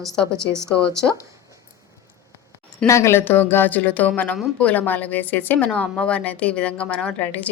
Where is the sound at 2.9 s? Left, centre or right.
Left.